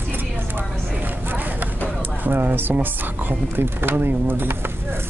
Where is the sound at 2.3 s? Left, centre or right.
Right.